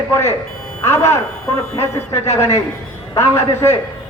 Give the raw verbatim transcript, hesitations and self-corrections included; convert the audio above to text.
পরে আবার কোনো ফ্যাসিস্টের জায়গা নেই বাংলাদেশে।